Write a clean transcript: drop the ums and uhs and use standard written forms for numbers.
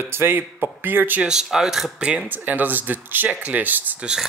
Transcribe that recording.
Twee papiertjes uitgeprint en dat is de checklist. Dus